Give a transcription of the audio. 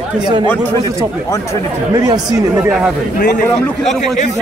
Concerning what's the topic? On Trinity. Maybe I've seen it, maybe I haven't. But I'm looking at the ones.